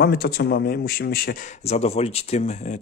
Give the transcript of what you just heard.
Mamy to, co mamy, musimy się zadowolić tym,